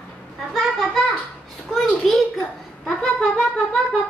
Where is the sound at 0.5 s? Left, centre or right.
Centre.